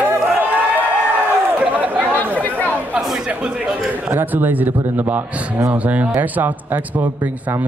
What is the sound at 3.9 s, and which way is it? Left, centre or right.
A man's voice, right.